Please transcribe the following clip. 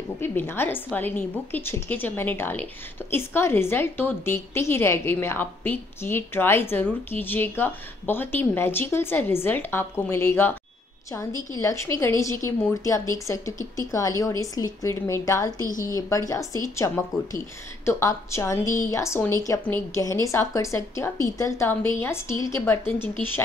वो भी बिना रस वाले नींबू के छिलके जब मैंने डाले तो इसका रिज़ल्ट तो देखते ही रह गई मैं। आप भी ये ट्राई ज़रूर कीजिएगा, बहुत ही मैजिकल सा रिज़ल्ट आपको मिलेगा। चांदी की लक्ष्मी गणेश जी की मूर्ति आप देख सकते हो कितनी काली, और इस लिक्विड में डालते ही ये बढ़िया से चमक उठी। तो आप चांदी या सोने के अपने गहने साफ कर सकते हो, या पीतल, तांबे या स्टील के बर्तन जिनकी।